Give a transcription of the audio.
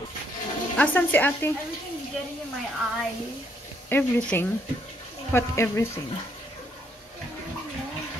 Asan si ate? Everything's getting in my eye. Everything. What everything?